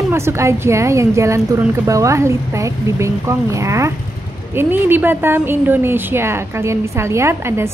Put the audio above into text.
Masuk aja yang jalan turun ke bawah Litek di Bengkong ya. Ini di Batam, Indonesia. Kalian bisa lihat ada